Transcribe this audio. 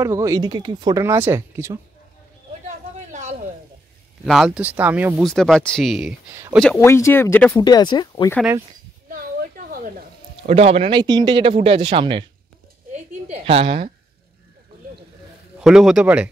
পারবো গো? এইদিকে কি ফোটানো আছে কিছু? লাল তো সেটা আমিও বুঝতে পারছি। ওই যে যেটা ফুটে আছে ওইখানের, ওটা হবে না, না এই তিনটে যেটা ফুটে আছে সামনের। হ্যাঁ হ্যাঁ, হলেও হতে পারে।